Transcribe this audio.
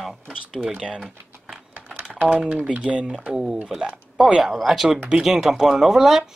We'll just do it again. On begin overlap. Oh yeah, actually begin component overlap.